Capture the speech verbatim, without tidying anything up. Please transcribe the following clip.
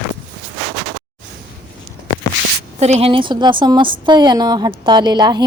तर ह्याने सुद्धा असं मस्त यानं हटता आलेलं आहे.